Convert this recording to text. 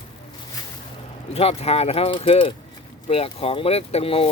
ชอบทานนะครับก็คือเปลือกของเมล็ดแตงโม